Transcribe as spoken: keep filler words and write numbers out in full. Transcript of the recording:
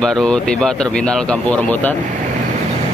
Baru tiba terminal Kampung Rambutan.